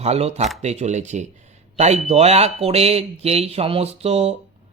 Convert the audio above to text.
ভালো থাকতে চলেছে। তাই দয়া করে যেই সমস্ত